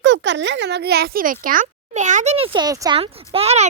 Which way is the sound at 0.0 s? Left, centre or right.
Right.